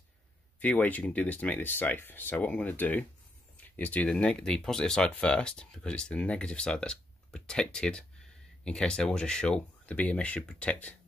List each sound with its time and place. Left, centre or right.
0.6 s speech: left
2.3 s speech: left
3.5 s a sound: left
4.1 s speech: centre